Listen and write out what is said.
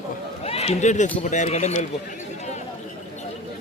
Skin rate తెచ్చుకోపో, tyre కంటే మేలుకో.